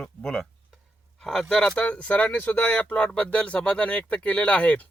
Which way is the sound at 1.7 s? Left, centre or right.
Left.